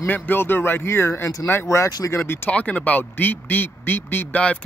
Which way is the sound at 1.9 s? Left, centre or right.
Left.